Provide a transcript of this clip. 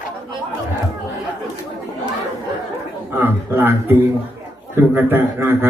อ้าว ล้างตีนสุคตนาค